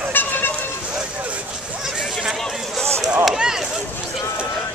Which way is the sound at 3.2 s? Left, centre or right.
Centre.